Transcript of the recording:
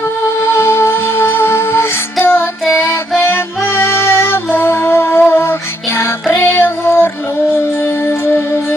До тебе, мамо, я пригорну.